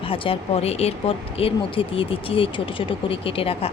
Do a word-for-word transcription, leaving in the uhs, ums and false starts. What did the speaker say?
ভাজার পরে এরপর এর মধ্যে দিয়ে দিচ্ছি এই ছোটো ছোটো করে কেটে রাখা।